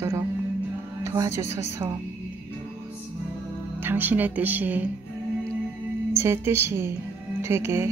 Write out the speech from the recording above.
도와주소서. 당신의 뜻이 제 뜻이 되게.